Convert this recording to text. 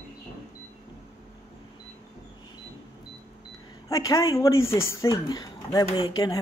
Okay, what is this thing that we're going to have?